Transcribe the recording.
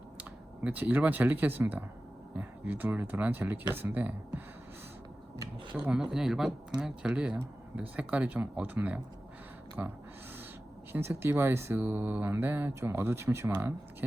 이게 일반 젤리 케이스입니다. 예, 유들유들한 젤리 케이스인데 어떻게 보면 그냥 일반 그냥 젤리예요. 근데 색깔이 좀 어둡네요. 그러니까 흰색 디바이스인데 좀 어두침침한.